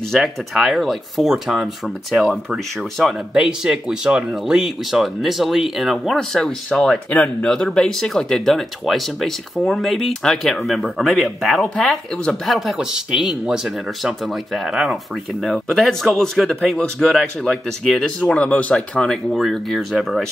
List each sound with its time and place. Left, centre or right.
0.1 s speech: centre
6.1 s speech: centre